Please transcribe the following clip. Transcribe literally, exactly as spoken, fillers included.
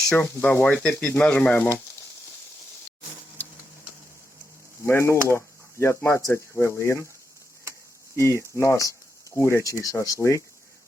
Що, давайте піднажмемо. Минуло п'ятнадцять хвилин, і наш курячий шашлик.